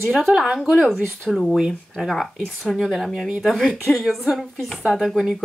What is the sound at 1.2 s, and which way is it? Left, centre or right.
Speech, centre.